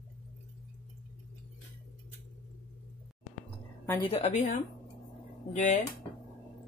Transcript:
हाँ जी, तो अभी हम जो है।